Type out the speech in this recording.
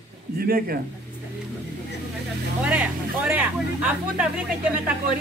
Γυναίκα. Ωραία, ωραία. Αφού τα βρήκα και με τα κορίτσια.